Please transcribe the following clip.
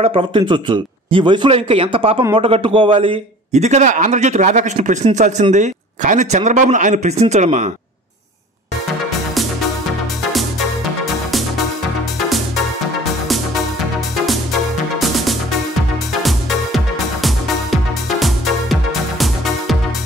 ప్రవర్తించవచ్చు. ఈ వయసులో ఇంకా ఎంత పాపం మూటగట్టుకోవాలి? ఇది కదా ఆంధ్రజ్యోతి రాధాకృష్ణ ప్రశ్నించాల్సింది. కానీ చంద్రబాబును ఆయన ప్రశ్నించడమా?